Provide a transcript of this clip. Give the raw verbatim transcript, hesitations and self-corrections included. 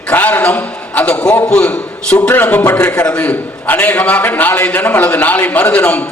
காரணம், அந்த கோப்பு சுற்றனுப்பப்பட்டிருக்கிறது. அநேகமாக நாளை தினம் அல்லது நாளை மறுதினம்.